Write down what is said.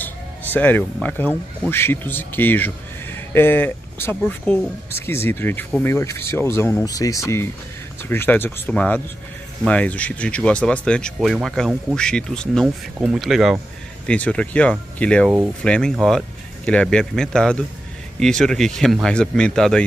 Sério, macarrão com Cheetos e queijo. O sabor ficou esquisito, gente. Ficou meio artificialzão. Não sei se a gente tá desacostumado, mas o Cheetos a gente gosta bastante. Porém, o macarrão com Cheetos não ficou muito legal. Tem esse outro aqui, ó, que ele é o Flamin' Hot, que ele é bem apimentado. E esse outro aqui que é mais apimentado ainda.